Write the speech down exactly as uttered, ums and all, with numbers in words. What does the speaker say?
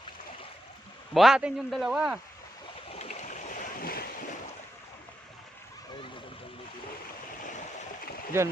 Buhatin yung dalawa. Diyan.